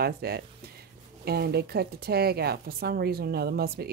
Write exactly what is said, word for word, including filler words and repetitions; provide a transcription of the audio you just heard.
That. And they cut the tag out for some reason or another. Must be.